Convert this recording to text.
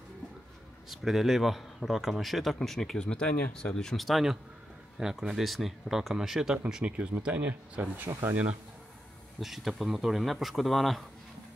Spredaj levo, roka manšeta, končnik je vzmetenje, vse v odličnem stanju. Enako na desni, roka manšeta, končnik je vzmetenje, vse odlično ohranjeno. Zaščita pod motorjem nepoškodovana.